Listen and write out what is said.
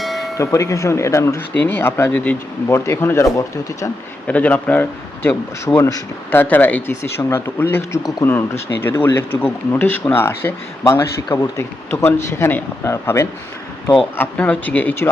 তো পরীক্ষার সঙ্গে এটা নোটিশ দিইনি। আপনারা যদি ভর্তি, এখনও যারা ভর্তি হতে চান, এটা যেন আপনার যে সুবর্ণ সুযোগ। তাছাড়া এইচএসসি সংক্রান্ত উল্লেখযোগ্য কোনো নোটিশ নেই। যদি উল্লেখযোগ্য নোটিশ কোনো আসে বাংলাদেশ শিক্ষা বোর্ড থেকে, তখন সেখানে আপনারা পাবেন। তো আপনারা হচ্ছে গিয়ে এই ছিল।